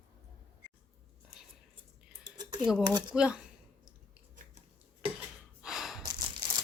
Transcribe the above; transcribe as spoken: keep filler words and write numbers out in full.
이거 먹었고요.